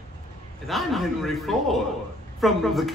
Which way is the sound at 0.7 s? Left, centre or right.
Centre.